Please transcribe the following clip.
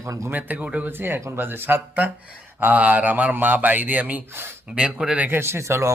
এখন ঘুমের থেকে উঠে গেছি, এখন বাজে 7টা। আর আমার মা বাইরে আমি বের করে রেখে এসেছি। চলো।